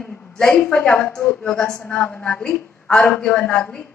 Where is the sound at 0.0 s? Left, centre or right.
Centre.